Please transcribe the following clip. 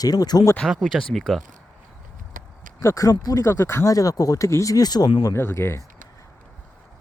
이런 거 좋은 거 다 갖고 있지 않습니까? 그러니까 그런 뿌리가 그 강하제 갖고 어떻게 이길 수가 없는 겁니다, 그게.